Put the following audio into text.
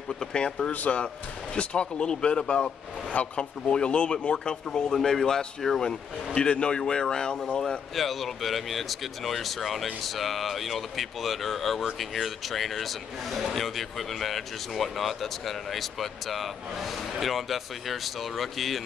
With the Panthers. Just talk a little bit about how comfortable, you're a little bit more comfortable than maybe last year when you didn't know your way around and all that. Yeah, a little bit. I mean, it's good to know your surroundings, you know, the people that are working here, the trainers and, you know, the equipment managers and whatnot. That's kind of nice. But, you know, I'm definitely here still a rookie. And